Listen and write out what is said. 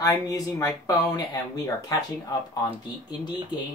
I'm using my phone and we are catching up on the indie game.